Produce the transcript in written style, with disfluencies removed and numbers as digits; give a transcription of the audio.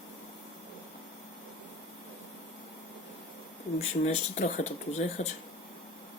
Musimy jeszcze trochę to tu zjechać.